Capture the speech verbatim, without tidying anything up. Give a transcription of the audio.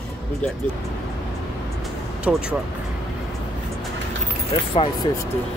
We got the tow truck F five fifty.